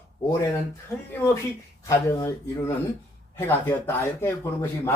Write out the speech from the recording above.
올해는 틀림없이 가정을 이루는 해가 되었다. 이렇게 보는 것이.